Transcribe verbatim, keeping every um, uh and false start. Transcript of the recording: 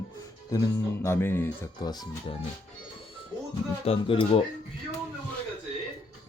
되는 라면이 될 것 같습니다. 네. 일단 그리고.